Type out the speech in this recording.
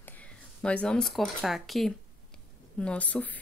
Nós vamos cortar aqui o nosso fio.